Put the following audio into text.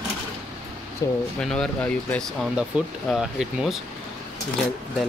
So whenever you press on the foot, it moves. The